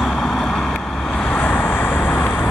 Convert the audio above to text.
(no speech)